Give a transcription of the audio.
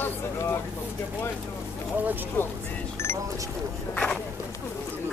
Молочко. Молочко.